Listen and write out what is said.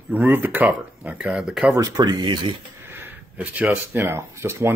Remove the cover, okay? The cover is pretty easy. It's just, you know, just one